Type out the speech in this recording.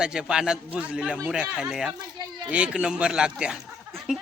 त्याच्या पानात भुजलेल्या मुऱ्या खायला या, एक नंबर लागत्या.